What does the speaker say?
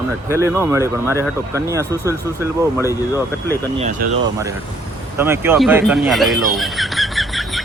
અમને ઠેલી ન મળી, પણ મારી હાટુ કન્યા સુશીલ સુશીલ બહુ મળી ગઈ. જો કેટલી કન્યા છે, જો મારી હાટુ. તમે કયો કઈ કન્યા લઈ લઉં?